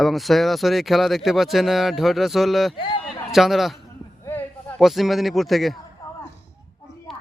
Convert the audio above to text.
এবং সরাসরি খেলা দেখতে পাচ্ছেন ঢোডরাসোল চাঁদড়া পশ্চিম মেদিনীপুর থেকে।